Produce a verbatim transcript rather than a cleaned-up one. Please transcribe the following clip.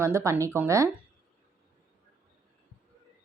வந்து பண்ணிக்கோங்க.